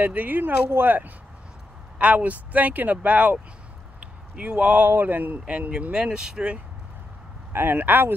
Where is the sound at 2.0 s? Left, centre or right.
Right.